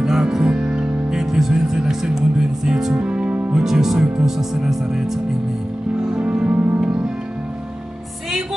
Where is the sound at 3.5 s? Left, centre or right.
Centre.